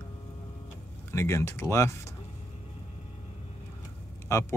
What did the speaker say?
And again to the left, upward.